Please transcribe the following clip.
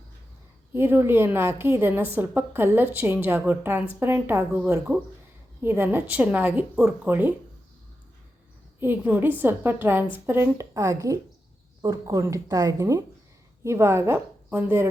ಈರುಳ್ಳಿಯನ್ನು ಹಾಕಿ ಇದನ್ನು ಸ್ವಲ್ಪ ಕಲರ್ ಚೇಂಜ್ ಆಗೋ, ಟ್ರಾನ್ಸ್ಪರೆಂಟ್ ಆಗೋವರೆಗೂ ಇದನ್ನು ಚೆನ್ನಾಗಿ ಹುರ್ಕೊಳ್ಳಿ. ಈಗ ನೋಡಿ, ಸ್ವಲ್ಪ ಟ್ರಾನ್ಸ್ಪರೆಂಟ್ ಆಗಿ ಹುರ್ಕೊಂಡಿರ್ತಾ ಇದ್ದೀನಿ. ಇವಾಗ ಒಂದೆರಡು.